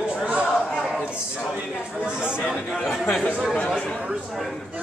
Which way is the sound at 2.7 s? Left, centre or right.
Centre.